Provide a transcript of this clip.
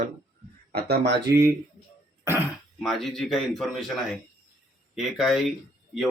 आता माझी जी काही इन्फॉर्मेशन आहे, हे काही.